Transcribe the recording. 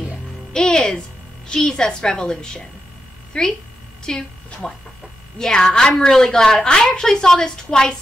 Is Jesus Revolution. 3, 2, 1. Yeah, I'm really glad. I actually saw this twice.